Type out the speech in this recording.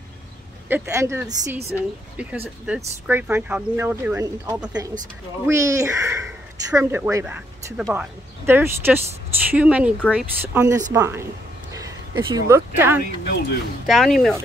At the end of the season, because this grapevine had mildew and all the things, we trimmed it way back to the bottom. There's just too many grapes on this vine. If you look down, Downy mildew. Downy mildew.